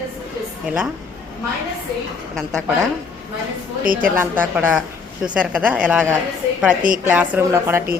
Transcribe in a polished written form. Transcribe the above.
ఇలా ఇక్కడంతా కూడా టీచర్లంతా కూడా చూశారు కదా, ఎలాగా ప్రతి క్లాస్ రూమ్లో కూడా.